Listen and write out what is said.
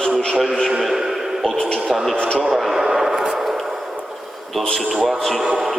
Słyszeliśmy odczytanych wczoraj, do sytuacji, o